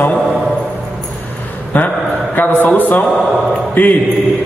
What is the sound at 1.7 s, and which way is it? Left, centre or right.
A man's voice, left.